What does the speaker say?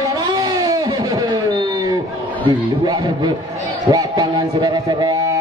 Di luar lapangan saudara-saudara.